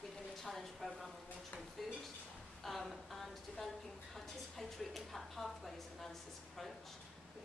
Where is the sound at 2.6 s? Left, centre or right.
Centre.